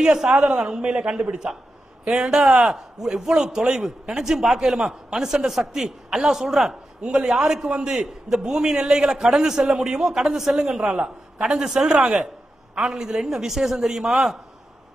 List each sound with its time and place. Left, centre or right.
0.0 s a man's voice: centre